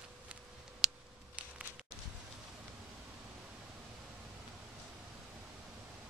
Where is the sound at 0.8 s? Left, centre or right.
Centre.